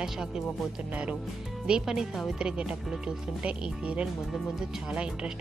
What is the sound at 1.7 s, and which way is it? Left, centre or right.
Speech, centre.